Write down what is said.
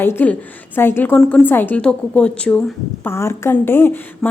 Cycle కొనుక్కొని cycle తొక్కుకోవచ్చు. Park అంటే.